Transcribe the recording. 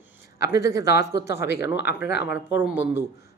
আপনাদেরকে দাওয়াত করতে হবে কেন? আপনারা আমার পরম বন্ধু।